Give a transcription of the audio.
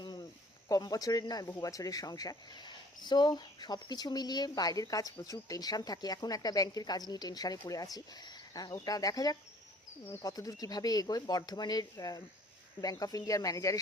কম বছরের নয়, বহু বছরের সংসার। সো সব কিছু মিলিয়ে বাইরের কাজ প্রচুর টেনশান থাকে। এখন একটা ব্যাংকের কাজ নিয়ে টেনশানে পড়ে আছি, ওটা দেখা যাক কতদূর কীভাবে এগোয়। বর্ধমানের ব্যাংক অফ ইন্ডিয়ার ম্যানেজারের।